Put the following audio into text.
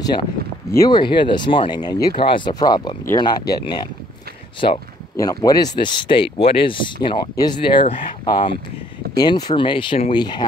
You know, you were here this morning and you caused a problem. You're not getting in. So, you know, what is the state? What is, you know, is there information we have?